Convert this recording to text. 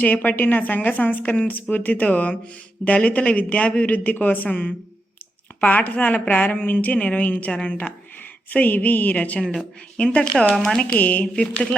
చేపట్టిన సంఘ సంస్కరణ స్ఫూర్తితో దళితుల విద్యాభివృద్ధి కోసం పాఠశాల ప్రారంభించి నిర్వహించారంట. సో ఇవి ఈ రచనలు. ఇంతటితో మనకి ఫిఫ్త్ క్లాస్.